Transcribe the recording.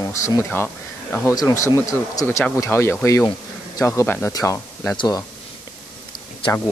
实木条，然后这种实木这个加固条也会用胶合板的条来做加固。